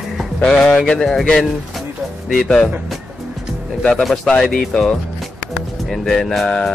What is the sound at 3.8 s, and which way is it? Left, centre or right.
Speech, centre.